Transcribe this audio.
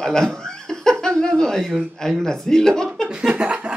Al lado hay un asilo.